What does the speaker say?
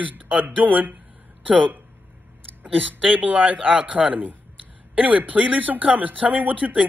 Are doing to destabilize our economy. Anyway, please leave some comments. Tell me what you think.